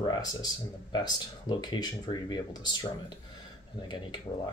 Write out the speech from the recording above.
Thoracis in the best location for you to be able to strum it. And again, you can relax.